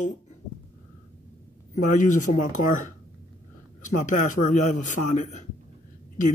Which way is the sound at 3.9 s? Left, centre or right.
Left.